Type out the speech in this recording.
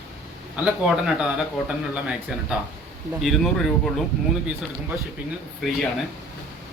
നല്ല കോട്ടൺ കേട്ടോ, നല്ല കോട്ടണിലുള്ള മാക്സിയാണ് കേട്ടോ. 200 രൂപ ഉള്ളൂ. മൂന്ന് പീസ് എടുക്കുമ്പോൾ ഷിപ്പിംഗ് ഫ്രീ ആണ്.